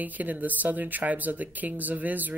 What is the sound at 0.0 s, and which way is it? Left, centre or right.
Speech, right.